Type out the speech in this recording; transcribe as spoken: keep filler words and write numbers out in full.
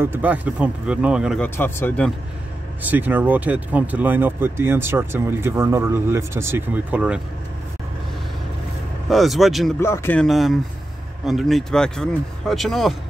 Out the back of the pump a bit now. I'm going to go topside then. See can I rotate the pump to line up with the inserts, and we'll give her another little lift and see can we pull her in. I was wedging the block in um, underneath the back of it, and but you know,